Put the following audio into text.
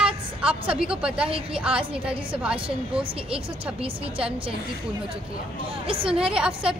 आप सभी को पता है कि आज नेताजी सुभाष चंद्र बोस की 126वीं जन्म जयंती पूर्ण हो चुकी है। इस सुनहरे अवसर।